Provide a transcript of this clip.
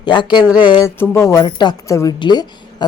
ಯಾಕೆಂದರೆ ತುಂಬ ಒರಟಾಗ್ತವೆ ಇಡ್ಲಿ.